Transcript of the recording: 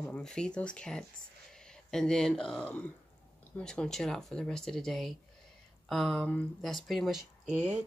I'm gonna feed those cats, and then I'm just gonna chill out for the rest of the day. That's pretty much it.